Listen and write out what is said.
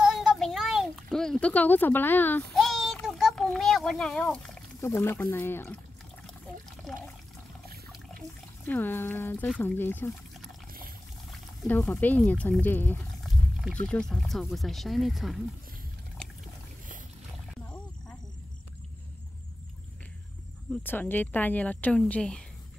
Tôi có sao lại à? Tôi có bố mẹ của này không? Có bố mẹ của này à? Nhưng mà tôi sống gì chứ? Đâu có bé nhà sống gì? Thì chỉ cho sao chọn của sao sai này chọn. Chọn gì ta vậy là trông gì?